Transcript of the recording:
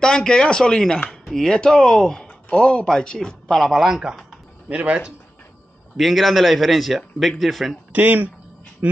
Tanque de gasolina. Y esto, oh, para el chip, para la palanca. Mire para esto. Bien grande la diferencia. Big difference. Team.